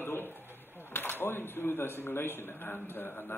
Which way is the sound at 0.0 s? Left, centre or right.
Left.